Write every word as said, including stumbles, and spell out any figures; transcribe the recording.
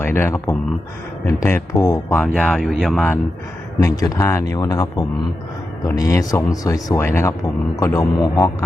วยด้วยนะครับผมเป็นเพศผู้ความยาวอยู่ประมาณ หนึ่งจุดห้า นิ้วนะครับผมตัวนี้ทรงสวยๆนะครับผมกระโดมโมฮอค